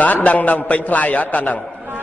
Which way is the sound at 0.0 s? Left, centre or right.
Left.